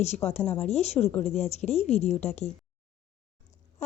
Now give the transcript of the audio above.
বেশি কথা না বাড়িয়ে শুরু করে দিই আজকের এই ভিডিওটাকে।